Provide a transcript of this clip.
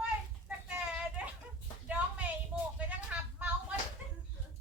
ย ตั้งแต่ดองแม่อีโมก็ยังหับเมาเบิด